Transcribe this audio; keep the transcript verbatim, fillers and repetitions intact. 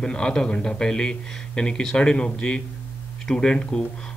आधा घंटा पहले यानी कि साढ़े नौ बजे स्टूडेंट को।